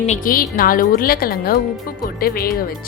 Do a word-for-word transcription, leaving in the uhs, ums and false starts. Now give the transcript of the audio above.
இன்றைக்கி நாலு உருளைக்கிழங்க உப்பு போட்டு வேக வச்சு.